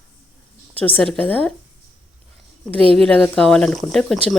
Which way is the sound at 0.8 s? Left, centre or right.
Centre.